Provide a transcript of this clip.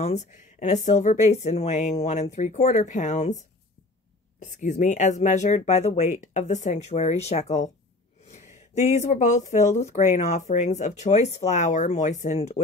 And a silver basin weighing 1 3/4 pounds, as measured by the weight of the sanctuary shekel. These were both filled with grain offerings of choice flour moistened